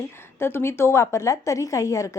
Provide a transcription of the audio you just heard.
तर तुम्ही तो वापरला तरी काही हरकत.